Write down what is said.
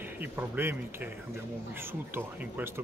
I problemi che abbiamo vissuto in questo